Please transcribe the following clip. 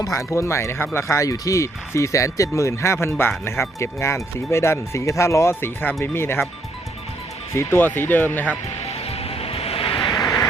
ผ่านโพนใหม่นะครับ ราคาอยู่ที่ 475,000 บาทนะครับ เก็บงานสีใบดัน สีกระทะล้อ สีคามเบมี่นะครับ สีตัวสีเดิมนะครับ